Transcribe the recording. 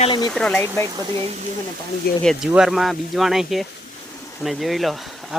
એટલે મિત્રો, light byte બધું આવી ગયું અને પાણી જાય છે જુવારમાં, બીજવાણા છે. અને જોઈ લો આ.